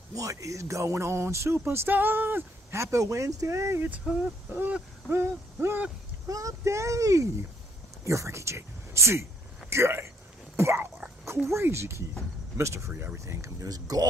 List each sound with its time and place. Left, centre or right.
0.1 s speech: right
2.7 s speech: right
4.1 s speech: centre
4.5 s speech: right
6.2 s speech: right
9.7 s a sound: right
11.4 s speech: right
13.7 s speech: right